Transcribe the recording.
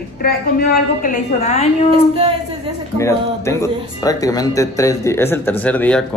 ¿Comió algo que le hizo daño? Esto es desde hace como Mira, tengo días. Prácticamente 3 días. Es el tercer día.